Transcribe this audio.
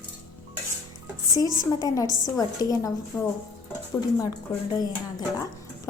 Seeds ಮತ್ತು nuts ಒಟ್ಟಿಗೆ ನಾವು ಪುಡಿ ಮಾಡಿಕೊಂಡ್ರೆ ಏನಾಗಲ್ಲ.